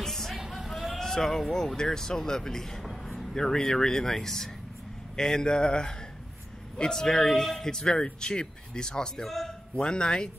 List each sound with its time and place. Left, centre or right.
0.0 s a sound: centre
1.8 s speech: centre
9.2 s a man's voice: centre
9.8 s speech: left